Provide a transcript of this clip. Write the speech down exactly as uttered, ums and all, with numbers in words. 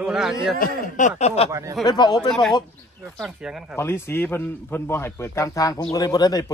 โนราเดีย เป็นผ้าอบเป็นผ้าอบ ฟังเสียงกันครับ ปริสีเพิ่นเพิ่นบ่ให้เปิดกลางทางผมก็เลยบ่ได้ได้